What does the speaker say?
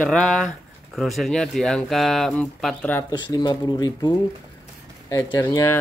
Cerah, grosirnya di angka 450.000, ecernya